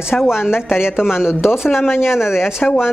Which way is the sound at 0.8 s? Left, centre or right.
Left.